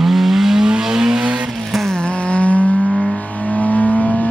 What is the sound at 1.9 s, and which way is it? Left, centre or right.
Vehicle, left.